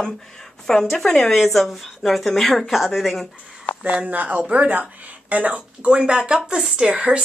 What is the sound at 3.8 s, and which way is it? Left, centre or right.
Speech, right.